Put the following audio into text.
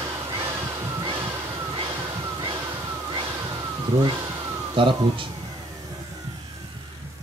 Dhruv Tarapuch.